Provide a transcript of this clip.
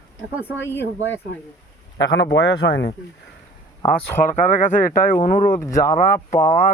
এখন সবাই বয়স হয়নি। এখনও বয়স হয়নি। আর সরকারের কাছে এটাই অনুরোধ, যারা পাওয়ার।